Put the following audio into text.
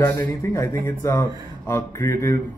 Done anything. I think it's our creative.